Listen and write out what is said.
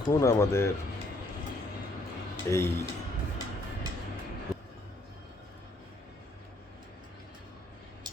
এখন আমাদের এই।